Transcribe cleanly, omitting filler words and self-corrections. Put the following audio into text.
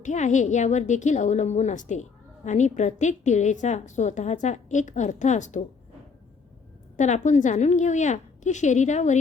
आहे यावर देखील अवलंबून असते आणि प्रत्येक तिळेचा स्वतःचा एक अर्थ असतो. तर आपण जाणून घेऊया की शरीरावरील.